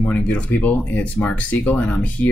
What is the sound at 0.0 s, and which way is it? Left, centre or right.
Speech, centre.